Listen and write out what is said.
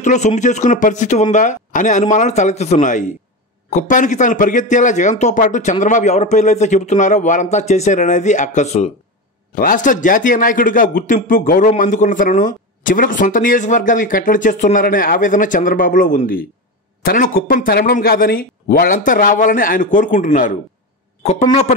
సొమ్ము చేసుకునే పరిస్థితి ఉందా అనే అనుమానాలు తలెత్తుతున్నాయి. కుప్పానికి తాను పరిగెత్తేలా జగన్తో పాటు చంద్రబాబు ఎవరి పేర్లైతే చెబుతున్నారో వారంతా చేశారనేది అక్కసు. రాష్ట్ర జాతీయ నాయకుడిగా గుర్తింపు, గౌరవం అందుకున్న తనను చివరకు సొంత నియోజకవర్గానికి కట్టడి చేస్తున్నారనే ఆవేదన చంద్రబాబులో ఉంది. తనను కుప్పం తరమడం కాదని వాళ్ళంతా రావాలని ఆయన కోరుకుంటున్నారు. కుప్పంలో.